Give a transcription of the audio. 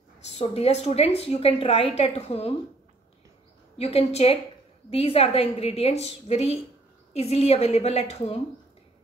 So dear students, you can try it at home. You can check. These are the ingredients very easily available at home.